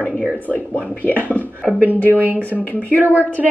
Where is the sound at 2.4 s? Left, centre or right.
Left.